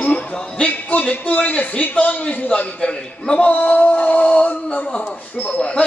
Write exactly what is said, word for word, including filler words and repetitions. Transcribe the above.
ದಿಕ್ಕು ದಿಕ್ಕುಗಳಿಗೆ ಸೀತಾನ್ವೇಷಣೆಗಾಗಿ ತೆರಳಲಿ. ನಮೋ ನಮಃ. ಶುಭವಾಗಲಿ.